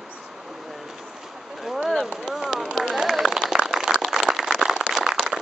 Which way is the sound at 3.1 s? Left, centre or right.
Centre.